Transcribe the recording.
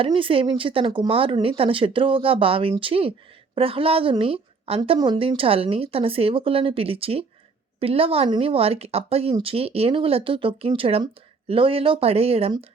హరిని సేవించి తన కుమారుణ్ణి తన శత్రువుగా భావించి ప్రహ్లాదుని అంతమొందించాలని తన సేవకులను పిలిచి పిల్లవానిని వారికి అప్పగించి ఏనుగులతో తొక్కించడం, లోయలో పడేయడం.